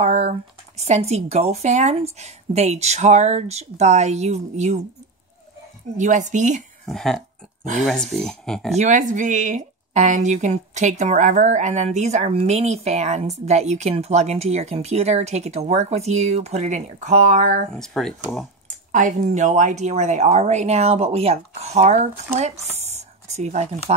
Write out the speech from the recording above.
Are Scentsy Go fans. They charge by USB. USB. USB. And you can take them wherever. And then these are mini fans that you can plug into your computer, take it to work with you, put it in your car. That's pretty cool. I have no idea where they are right now, but we have car clips. Let's see if I can find.